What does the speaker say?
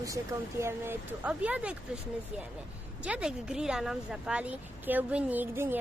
Się kąpiemy, tu obiadek pyszny zjemy. Dziadek grilla nam zapali, kiełby nigdy nie.